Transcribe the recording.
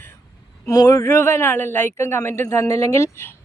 മുഴുവൻ ആളും ലൈക്കും കമൻറ്റും തന്നില്ലെങ്കിൽ.